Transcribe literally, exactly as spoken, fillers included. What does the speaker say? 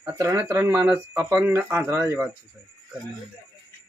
આ ત્રણે ત્રણ માણસ અપંગ ને આંધળા એવા જ છે સાહેબ ઘરના.